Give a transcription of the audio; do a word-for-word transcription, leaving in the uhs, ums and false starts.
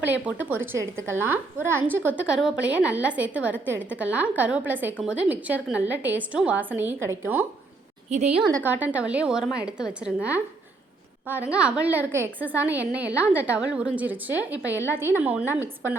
கருவேப்பிலையை போட்டு பொரித்து எடுத்துக்கலாம். ஒரு அஞ்சு கொத்து கருவேப்பிலையை நல்லா சேர்த்து வறுத்து எடுத்துக்கலாம். கருவேப்பிலை சேர்க்கும் போது மிக்சருக்கு நல்ல டேஸ்ட்டும் வாசனையும் கிடைக்கும். இதையும் அந்த காட்டன் டவல்லையே ஓரமாக எடுத்து வச்சுருங்க. பாருங்கள், அவலில் இருக்க எக்ஸஸான எண்ணெயெல்லாம் அந்த டவல் உறிஞ்சிருச்சு. இப்போ எல்லாத்தையும் நம்ம ஒன்றா மிக்ஸ் பண்ண.